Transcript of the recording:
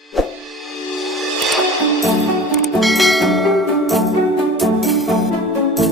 (no speech)